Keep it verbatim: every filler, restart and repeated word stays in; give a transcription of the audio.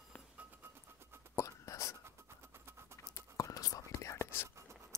Con las, con los familiares.